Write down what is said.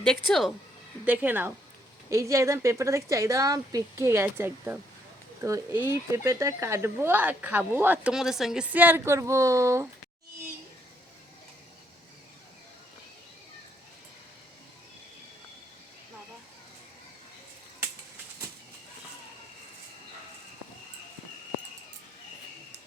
দেখছো? দেখে নাও, এই যে একদম পেঁপেটা দেখছো, একদম পেকে গেছে একদম। তো এই পেঁপেটা কাটবো আর খাবো আর তোমাদের সঙ্গে শেয়ার করবো।